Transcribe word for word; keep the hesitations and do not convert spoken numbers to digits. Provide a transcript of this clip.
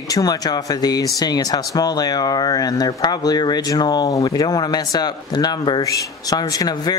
Too much off of these, seeing as how small they are, and they're probably original. We don't want to mess up the numbers. So I'm just going to very